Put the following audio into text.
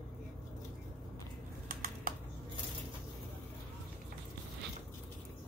(no speech)